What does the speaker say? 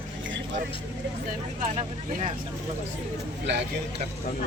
Flag.